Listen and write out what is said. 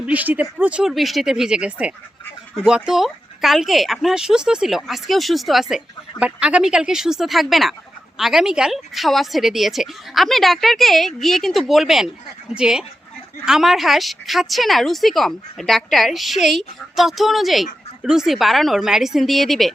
বৃষ্টিতে, প্রচুর বৃষ্টিতে ভিজে গেছে। গত কালকে আপনার সুস্থ ছিল, আজকেও সুস্থ আছে, বাট আগামীকালকে সুস্থ থাকবে না। আগামীকাল খাওয়া ছেড়ে দিয়েছে। আপনি ডাক্তারকে গিয়ে কিন্তু বলবেন যে আমার হাঁস খাচ্ছে না, রুচি কম। ডাক্তার সেই তথ্য অনুযায়ী রুচি বাড়ানোর মেডিসিন দিয়ে দিবে।